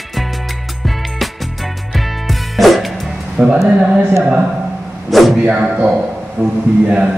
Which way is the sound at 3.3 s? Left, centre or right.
Centre.